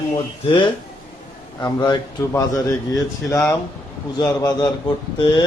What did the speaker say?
মধ্যে আমরা একটু বাজারে গিয়েছিলাম পূজার বাজার করতে।